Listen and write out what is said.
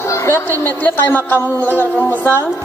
Ve kıymetli kaymakamlarımıza.